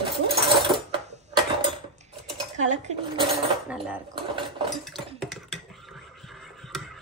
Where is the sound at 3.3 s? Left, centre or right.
Centre.